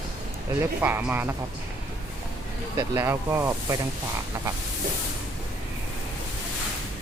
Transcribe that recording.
แล้วเลี้ยวขวามานะครับ เสร็จแล้วก็ไปทางขวานะครับ